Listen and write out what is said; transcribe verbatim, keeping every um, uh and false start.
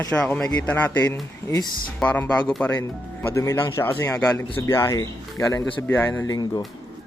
Siya, kung makikita natin is parang bago pa rin. Madumi lang siya kasi nga galing to sa biyahe. Galing to sa biyahe ng linggo.